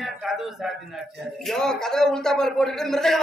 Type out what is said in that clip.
கதவு சாத்தி. ஐயோ, கதவை உள்தாப்பால் போட்டுக்கிட்டு மிருதங்க.